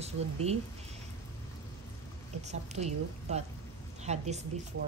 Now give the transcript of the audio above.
Would be, it's up to you, but had this before.